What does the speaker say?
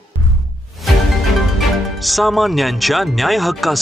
सामान्यांच्या न्याय हक्का.